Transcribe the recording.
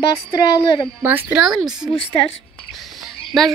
Bastırı alırım. Bastırı alır mısın? Booster. Ben